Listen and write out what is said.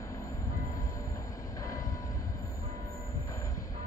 (no speech)